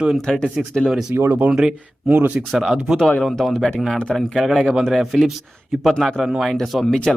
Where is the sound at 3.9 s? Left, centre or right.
Left.